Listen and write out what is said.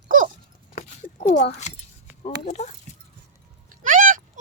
Kuah.